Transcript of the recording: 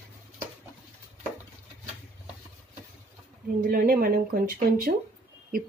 ఇందులోనే మనం కొంచెం కొంచెం ఈ